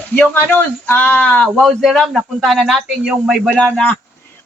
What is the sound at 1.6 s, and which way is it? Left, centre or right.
A man's voice, centre.